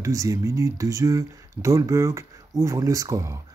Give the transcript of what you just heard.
Deuxième minute de jeu, Dolberg ouvre le score.